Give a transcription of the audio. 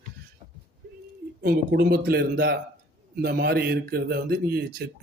உங்கள் குடும்பத்தில் இருந்தால் இந்த மாதிரி இருக்கிறத வந்து நீங்கள் செக்.